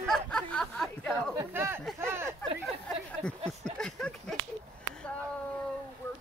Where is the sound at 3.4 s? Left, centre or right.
Centre.